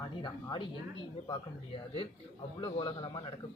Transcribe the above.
ஆடி தான். ஆடி எங்கேயுமே பார்க்க முடியாது. அவ்வளோ கோலாகலமாக நடக்க.